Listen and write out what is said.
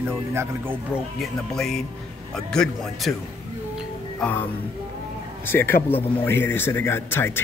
You're not gonna go broke getting a blade, a good one too. I see a couple of them on here. They said they got titanium.